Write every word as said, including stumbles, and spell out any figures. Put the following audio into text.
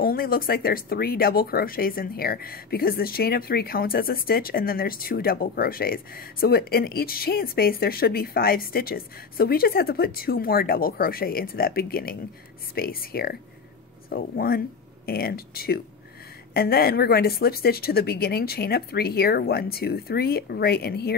Only looks like there's three double crochets in here because this chain of three counts as a stitch, and then there's two double crochets. So in each chain space there should be five stitches. So we just have to put two more double crochet into that beginning space here. So one and two. And then we're going to slip stitch to the beginning chain up three here, one, two, three, right in here.